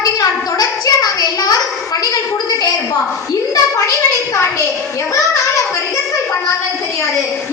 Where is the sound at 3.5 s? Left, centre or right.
Left.